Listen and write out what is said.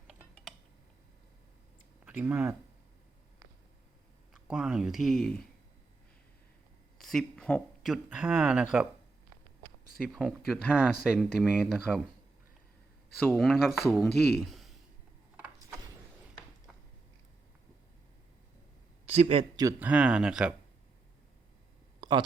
ปริมาตร กว้างอยู่ที่ 16.5 นะครับ 16.5 เซนติเมตรนะครับ สูงนะครับ สูงที่ 11.5 นะครับ